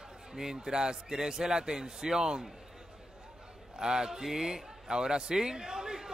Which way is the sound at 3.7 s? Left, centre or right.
Right.